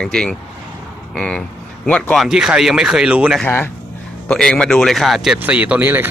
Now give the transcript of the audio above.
จริงๆงวดก่อนที่ใครยังไม่เคยรู้นะคะ ตัวเองมาดูเลยค่ะ74ตัวนี้เลยค่ะ